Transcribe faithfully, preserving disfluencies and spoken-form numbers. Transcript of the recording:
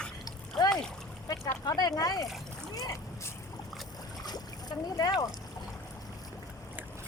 เฮ้ย ไปกัดเขาได้ไงนี่ มาทางนี้แล้ว